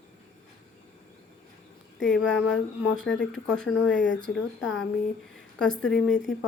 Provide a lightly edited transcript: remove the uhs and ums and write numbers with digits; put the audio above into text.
তো এবার আমার মশলাটা একটু কষানো হয়ে গেছিলো, তা আমি কস্তুরি মেথি।